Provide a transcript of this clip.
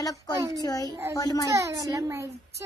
കൊലിച്ചുപോയി, ഓല് മരിച്ചു. മരിച്ചു.